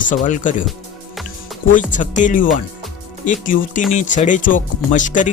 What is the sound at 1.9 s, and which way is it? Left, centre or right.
Speech, left.